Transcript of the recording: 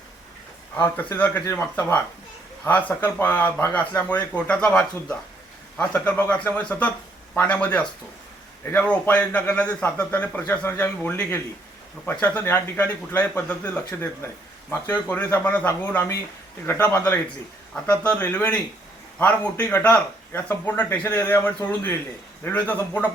हा तहसीलदार कचेरी मागचा भाग हा सकल भाग असल्यामुळे, कोर्टाचा भागसुद्धा हा सकल भाग असल्यामुळे सतत पाण्यामध्ये असतो. याच्यावर उपाययोजना करण्याचे सातत्याने प्रशासनाची आम्ही बोलणी केली, पण प्रशासन या ठिकाणी कुठल्याही पद्धतीने लक्ष देत नाही. मागच्या वेळी कोरे साहेबांना सांगून आम्ही ती गटार बांधायला घेतली. आता तर रेल्वेने फार मोठी गटार या संपूर्ण स्टेशन एरियामध्ये सोडून दिलेली आहे. रेल्वेचा संपूर्ण.